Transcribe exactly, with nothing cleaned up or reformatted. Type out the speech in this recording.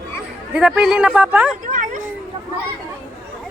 Did pili na, Papa?